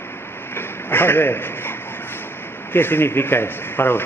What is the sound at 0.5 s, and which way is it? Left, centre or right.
A man's voice, left.